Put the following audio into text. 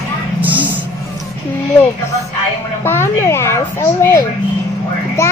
Moves. Pam runs away.